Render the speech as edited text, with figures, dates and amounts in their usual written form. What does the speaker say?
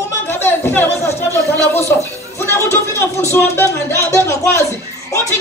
Uma ngabe ndihlala kwesaa sitrato ndihlala kuso, funeka ukuthi ufike mfundisi wam bengakwazi uthi.